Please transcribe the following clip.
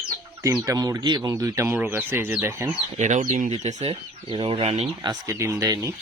তিনটা মুরগি এবং দুইটা মোরগ আছে। এই যে দেখেন, এরাও ডিম দিতেছে, এরাও রানিং, আজকে ডিম দেয়নি।